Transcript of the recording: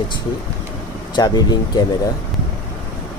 চাবি ring camera.